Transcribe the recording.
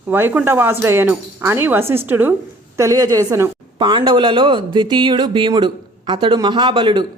వైకుంఠవాసుడయ్యను అని వశిష్ఠుడు తెలియజేసెను. పాండవులలో ద్వితీయుడు భీముడు. అతడు మహాబలుడు.